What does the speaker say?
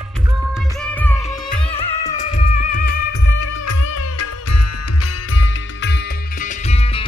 गूंज रही है।